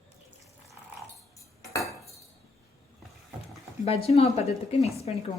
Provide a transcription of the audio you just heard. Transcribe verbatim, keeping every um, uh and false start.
பஜ்ஜி மாவு பதத்துக்கு மிக்ஸ் பண்ணிக்கோங்க.